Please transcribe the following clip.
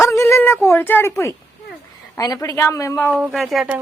പറഞ്ഞില്ലല്ലോ, കോഴി ചാടിപ്പോയി. അതിനെ പിടിക്കാൻ അമ്മയും ബാവും ചേട്ടൻ.